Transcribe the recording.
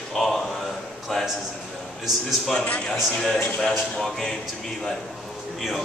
All classes, and it's fun to me. I see that as a basketball game to me, like, you know.